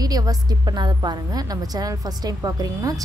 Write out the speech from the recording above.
வீடியோவை ஸ்கிப் பண்ணாத பாருங்கள். நம்ம channel first time பார்க்குறீங்கன்னா